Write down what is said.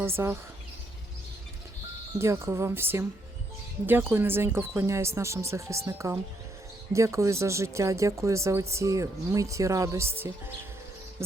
Глазах. Дякую вам всім. Дякую, низенько вклоняюсь нашим захисникам. Дякую за життя, дякую за оці миті радості.